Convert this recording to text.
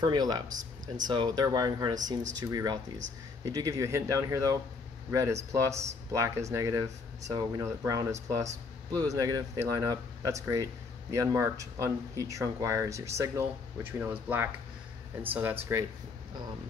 Fermilabs, and so their wiring harness seems to reroute these. They do give you a hint down here though. Red is plus, black is negative, so we know that brown is plus, blue is negative, they line up, that's great. The unmarked, unheat shrunk wire is your signal, which we know is black, and so that's great.